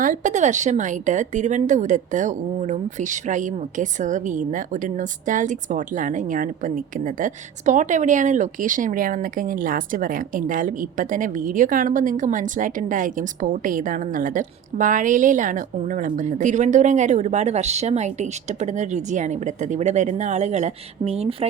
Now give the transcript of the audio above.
40 വർഷമായിട്ട് തിരുവനന്തപുരത്ത് ഊണും ഫിഷ് ഫ്രൈയും ഒക്കെ സെർവ് ചെയ്യുന്ന ഒരു നൊസ്റ്റാൾജിക് സ്പോട്ടിലാണ് ഞാനിപ്പോൾ നിൽക്കുന്നത്. സ്പോട്ട് എവിടെയാണ്, ലൊക്കേഷൻ എവിടെയാണെന്നൊക്കെ ഞാൻ ലാസ്റ്റ് പറയാം. എന്തായാലും ഇപ്പം തന്നെ വീഡിയോ കാണുമ്പോൾ നിങ്ങൾക്ക് മനസ്സിലായിട്ടുണ്ടായിരിക്കും സ്പോട്ട് ഏതാണെന്നുള്ളത്. വാഴയിലയിലാണ് ഊണ് വിളമ്പുന്നത്. തിരുവനന്തപുരംകാർ ഒരുപാട് വർഷമായിട്ട് ഇഷ്ടപ്പെടുന്ന ഒരു രുചിയാണ് ഇവിടുത്തത്. ഇവിടെ വരുന്ന ആളുകൾ മീൻ ഫ്രൈ